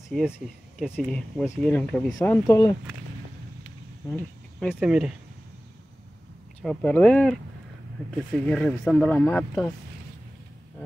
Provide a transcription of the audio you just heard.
Así es, y que sigue, voy a seguir revisándola. Mire, este, mire, se va a perder. Hay que seguir revisando las matas.